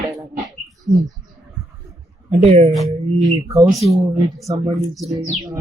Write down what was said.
Dialogue. అంటే ఈ కౌసు వీటికి సంబంధించిన.